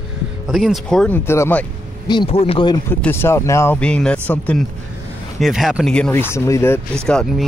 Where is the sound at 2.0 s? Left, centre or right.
Left.